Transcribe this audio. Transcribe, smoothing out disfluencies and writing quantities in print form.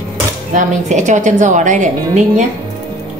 Giờ mình sẽ cho chân giò vào đây để mình ninh nhé.